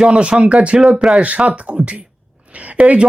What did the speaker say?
জনসংখ্যা ছিল প্রায় 7 কোটি। এই।